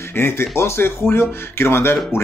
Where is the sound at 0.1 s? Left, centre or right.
Left.